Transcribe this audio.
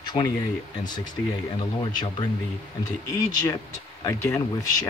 28 and 68. And the Lord shall bring thee into Egypt again with ships.